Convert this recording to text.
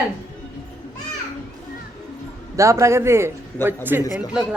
దా ప్రగతి వచ్చి ఇంట్లోకి.